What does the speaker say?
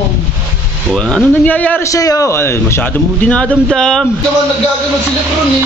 O, ano nangyayari sa'yo? Ay, masyado mo dinadamdam. Naman nagagano si Lebron eh.